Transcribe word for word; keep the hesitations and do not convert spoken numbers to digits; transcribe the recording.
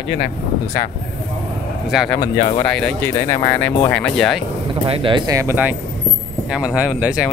Chứ anh em, từ sau từ sau sẽ mình dời qua đây để chi, để nay mai anh em mua hàng nó dễ, nó có thể để xe bên đây nha, mình thể mình để xe.